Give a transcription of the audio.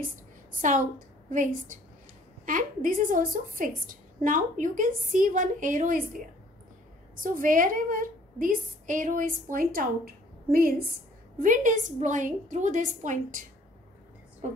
East, south, west, and this is also fixed. Now you can see one arrow is there. So wherever this arrow is point out means wind is blowing through this point.